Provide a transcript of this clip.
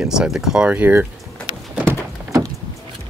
Inside the car here.